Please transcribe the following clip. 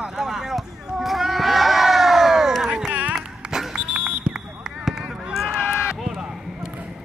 頭決めろ。